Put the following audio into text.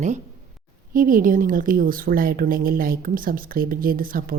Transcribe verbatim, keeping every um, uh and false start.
ഈ വീഡിയോ നിങ്ങൾക്ക് യൂസ്ഫുൾ ആയിട്ടുണ്ടെങ്കിൽ ലൈക്കും സബ്സ്ക്രൈബും ചെയ്ത് സപ്പോർട്ട്.